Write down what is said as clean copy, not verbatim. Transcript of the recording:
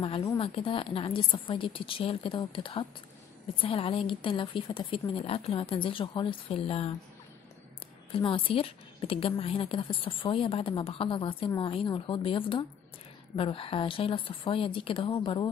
معلومة كده، أنا عندي الصفايه دي بتتشال كده وبتتحط، بتسهل عليا جدا لو في فتافيت من الأكل ما تنزلش خالص في المواسير، بتتجمع هنا كده في الصفايه. بعد ما بخلص غسيل مواعين والحوض بيفضى، بروح شايله الصفايه دي كده اهو، بروح.